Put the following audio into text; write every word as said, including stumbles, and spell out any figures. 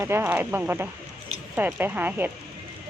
เดี๋ยวหาเบิ่งก่อนเด้อ ใส่ไปหาเห็ด